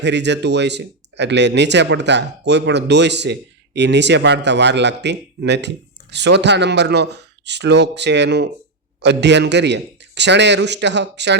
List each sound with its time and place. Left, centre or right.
0.0 s speech: right